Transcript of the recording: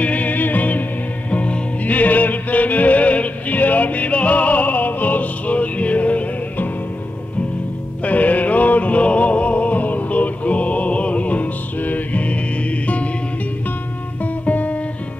Y el tenerte a mi lado soñé, pero no lo conseguí.